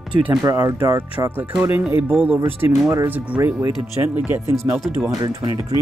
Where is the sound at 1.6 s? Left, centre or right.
Right.